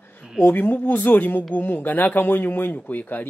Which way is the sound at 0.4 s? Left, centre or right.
Left.